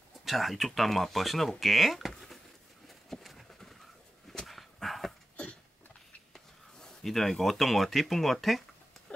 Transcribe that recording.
자, 이쪽도 한번 아빠가 신어볼게. 이들아, 이거 어떤 거 같아? 이쁜 거 같아?